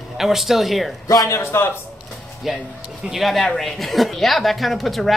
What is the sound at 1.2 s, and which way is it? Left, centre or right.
Speech, left.